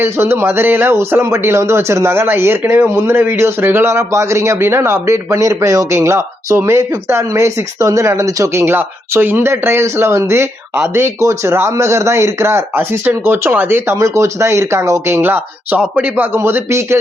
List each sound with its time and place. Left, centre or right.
0.0 s a man's voice: right
8.6 s a man's voice: right
14.0 s a man's voice: right
16.3 s a man's voice: right